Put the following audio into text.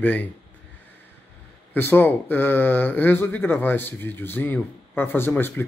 Bem. Pessoal, eu resolvi gravar esse videozinho para fazer uma explicação.